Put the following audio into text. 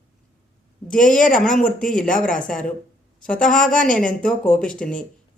JA Ramanamurthy ఇలా వ్రాశారు: స్వతహాగా నేనెంతో కోపిష్టిని.